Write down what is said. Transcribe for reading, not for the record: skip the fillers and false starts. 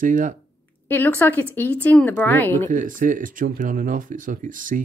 See that? It looks like it's eating the brain. Look at it, see it? It's jumping on and off. It's like it's